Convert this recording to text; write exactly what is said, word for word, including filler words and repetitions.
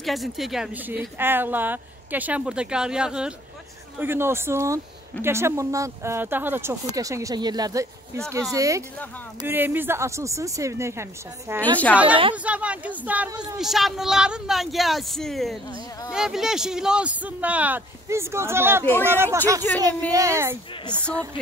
Gəzintiyə gəlmişik. Əla. Qəşəng burada qar yağır. O gün olsun. Qəşəng bundan ə, daha da çoxlu qəşəng-qəşəng yerlərdə biz gezək. Ürəyimiz də açılsın, sevinək həmişə. İnşallah. Bu zaman qızlarımız nişanlılarıyla gəlsin. Evli eşikli olsunlar. Biz qocalar onlara baxaq, günümüz super.